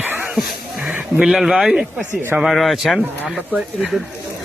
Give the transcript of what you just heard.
বিল্লাল ভাই সবাই রয়েছেন। আমরা তো।